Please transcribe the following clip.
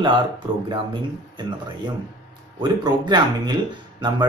Programming എന്ന് പറയും. ഒരു പ്രോഗ്രാമിംഗിൽ നമ്മൾ